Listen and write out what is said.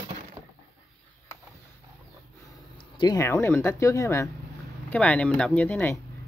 Chữ hảo này mình tách trước ha các bạn. Cái bài này mình đọc như thế này.